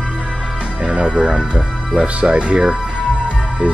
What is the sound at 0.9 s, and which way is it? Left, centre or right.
Speech, right.